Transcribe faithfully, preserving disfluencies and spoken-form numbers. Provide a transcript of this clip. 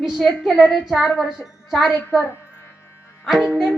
मी शेत केलं रे चार वर्ष, चार एकर आणि नेमकं.